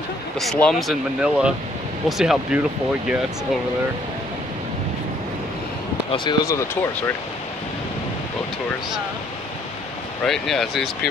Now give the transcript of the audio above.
The slums in Manila. We'll see how beautiful it gets over there. Oh, see, those are the tours, right? Boat tours. Right? Yeah, these people.